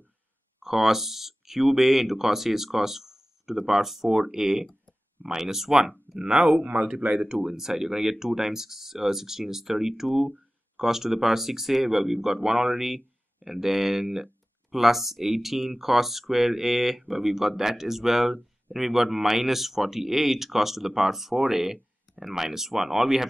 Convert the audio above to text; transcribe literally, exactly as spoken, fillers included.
Cos cube A into cos A is cos to the power four A minus one. Now multiply the two inside. You're going to get two times uh, sixteen is thirty-two. Cos to the power six A, well, we've got one already, and then plus eighteen cos square A, well, we've got that as well. Then we've got minus forty-eight cos to the power four A and minus one. All we have